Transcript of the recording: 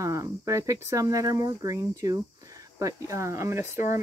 But I picked some that are more green too. But I'm going to store them.